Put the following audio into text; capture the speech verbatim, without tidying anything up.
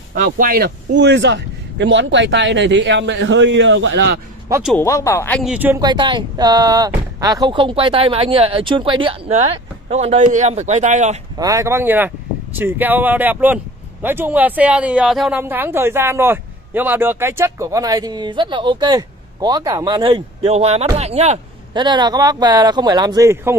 À, quay nào. Ui giời, cái món quay tay này thì em lại hơi gọi là bác chủ bác bảo anh thì chuyên quay tay, à, à không không quay tay mà anh chuyên quay điện đấy. Thế còn đây thì em phải quay tay rồi. Đấy, các bác nhìn này, chỉ keo vào đẹp luôn. Nói chung là xe thì theo năm tháng thời gian rồi, nhưng mà được cái chất của con này thì rất là ok. Có cả màn hình, điều hòa mát lạnh nhá. Thế nên là các bác về là không phải làm gì, không.